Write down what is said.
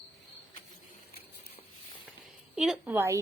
ഇത്.